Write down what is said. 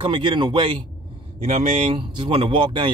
Come and get in the way. You know what I mean? Just want to walk down.